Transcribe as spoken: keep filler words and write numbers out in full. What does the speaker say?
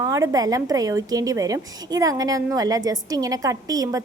ബലം പ്രയോഗിക്കേണ്ടി വരും. ഇതങ്ങനെയൊന്നുമല്ല, ജസ്റ്റ് ഇങ്ങനെ കട്ട് ചെയ്യുമ്പോൾ.